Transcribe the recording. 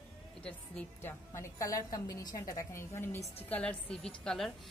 এটার স্লিপটা মানে কালার কম্বিনেশনটা দেখেন, এখানে মিষ্টি কালার, সিভিট কালার।